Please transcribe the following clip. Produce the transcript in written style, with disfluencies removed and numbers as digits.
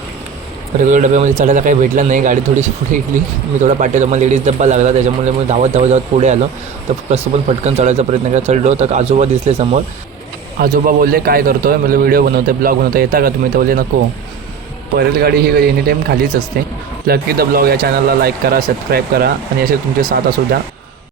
Regular डब्यामध्ये चढायला काही भेटलं नाही, गाडी थोडीशी पुढे गेली. मी थोडा पाठी आलो, मग लेडीज डब्बा लागला, त्याच्यामुळे मी धावत धावत धावत पुढे आलो. तर कसं पण पटकन चढायचा प्रयत्न केला, चढलो. तर आजोबा दिसले समोर. आजोबा बोलले, काय करतोय? म्हणजे व्हिडिओ बनवतोय, ब्लॉग बनवतोय, येता का तुम्ही? तर बोलले नको. परेल गाडी ही एनी टाईम खालीच असते. Lucky the blog या चॅनलला लाईक करा, सबस्क्राईब करा आणि असे तुमचे साथ असू द्या.